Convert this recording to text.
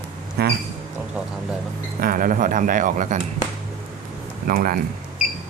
ฮะ ต้องถอด thumb drive มั้ง แล้วเราถอด thumb drive ออกแล้วกัน ลอง run.